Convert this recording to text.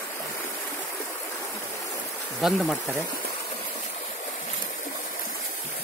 ಬಂದ್ ಮಾಡ್ತಾರೆ.